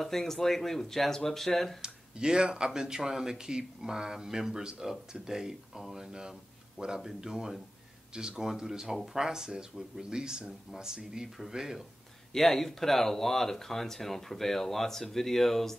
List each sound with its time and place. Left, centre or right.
0.0 s speech: centre
1.8 s speech: centre
12.3 s speech: centre